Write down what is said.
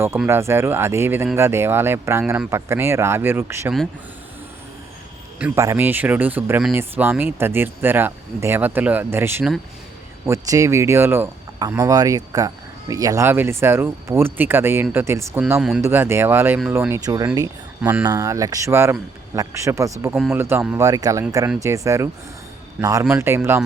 శ్లోకం రాశారు. అదేవిధంగా దేవాలయ ప్రాంగణం పక్కనే రావి వృక్షము, పరమేశ్వరుడు, సుబ్రహ్మణ్య స్వామి తదితర దేవతల దర్శనం. వచ్చే వీడియోలో అమ్మవారి యొక్క ఎలా వెలిసారు, పూర్తి కథ ఏంటో తెలుసుకుందాం. ముందుగా దేవాలయంలోని చూడండి, మొన్న లక్షవారం లక్ష పసుపు కొమ్ములతో అమ్మవారికి అలంకరణ చేశారు. నార్మల్ టైంలో.